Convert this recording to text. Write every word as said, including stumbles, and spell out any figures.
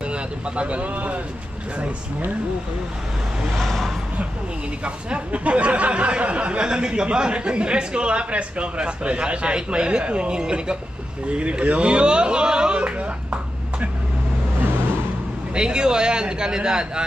Na natin patagalin to. Size niya. Oo, kayo. Nanginginig ako, sir. Nilalamig ka ba? Presko ha, presko, presko. Kahit mainit, nanginginig ako. Nanginginig. Yun! Oh! Thank you, ayan, kalidad.